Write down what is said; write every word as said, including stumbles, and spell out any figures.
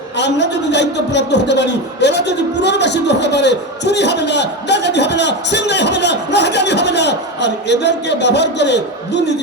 আমরা যদি দায়িত্বপ্রাপ্ত হতে পারি, এরা যদি পুনর্বাসিত হতে পারে, চুরি হবে না, ডাকাতি হবে না, ছিনতাই হবে না, রাহাজানি হবে না। আর এদেরকে ব্যবহার করে দুর্নীতি।